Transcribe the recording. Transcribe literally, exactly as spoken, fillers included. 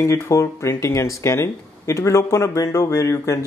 It for printing and scanning. It will open a window where you can